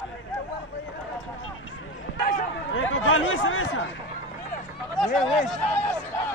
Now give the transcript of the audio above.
Bal wesa, wesa.